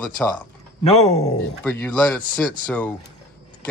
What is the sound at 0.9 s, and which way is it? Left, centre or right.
Speech, centre.